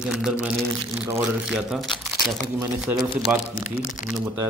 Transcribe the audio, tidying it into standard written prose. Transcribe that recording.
के अंदर मैंने इनका ऑर्डर किया था। जैसा कि मैंने सेलर से बात की थी, उन्होंने बताया।